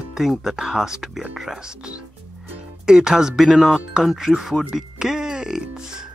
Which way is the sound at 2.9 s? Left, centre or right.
Centre.